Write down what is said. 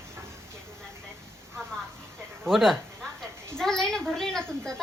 हो ना. झालंय ना, भरलंय ना तुमचं आता.